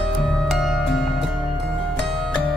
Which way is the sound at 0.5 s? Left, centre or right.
Centre.